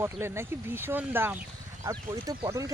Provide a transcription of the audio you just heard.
পটলের নাকি ভীষণ দাম, আর পরি তো পটল।